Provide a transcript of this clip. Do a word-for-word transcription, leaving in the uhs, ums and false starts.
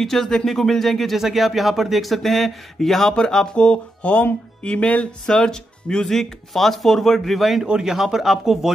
Features देखने को मिल जाएंगे, जैसा कि आप यहाँ पर देख सकते हैं। यहाँ पर आपको home, email, search, music, fast forward, rewind और यहाँ पर आपको।